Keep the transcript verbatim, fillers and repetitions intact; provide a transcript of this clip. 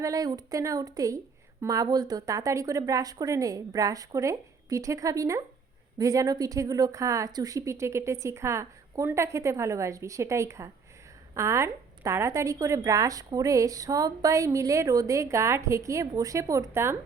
বেলায় উঠতে না উঠতেই মা বলতো, তাড়াতাড়ি করে ব্রাশ করে নে, ব্রাশ করে পিঠে খাবি না? ভেজানো পিঠেগুলো খা, চুষি পিঠে কেটেছি খা, কোনটা খেতে ভালোবাসবি সেটাই খা। আর তাড়াতাড়ি করে ব্রাশ করে সবাই মিলে রোদে গা ঠেকিয়ে বসে পড়তাম।